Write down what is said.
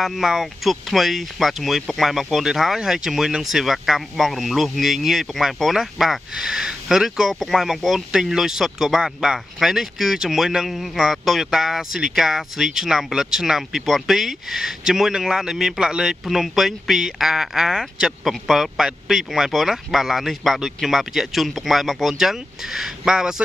មកជួបថ្មីបាទជាមួយពុកម៉ែបងប្អូនទៀតហើយ ហើយជាមួយនឹងសេវាកម្មបង់រំលោះងាយងាយពុកម៉ែបងប្អូនណាបាទ ឬក៏ពុកម៉ែបងប្អូនទិញលុយសុទ្ធក៏បានបាទ។ ថ្ងៃនេះគឺជាមួយនឹង Toyota Celica ស៊េរីឆ្នាំផលិតឆ្នាំ2002 ជាមួយនឹងឡានដែលមានផ្លាកលេខភ្នំពេញ 2AA 7782 ពុកម៉ែបងប្អូនណាបាទ។ ឡាននេះបាទដូចខ្ញុំបានបញ្ជាក់ជូនពុកម៉ែបងប្អូនអញ្ចឹងបាទ។ បើសិន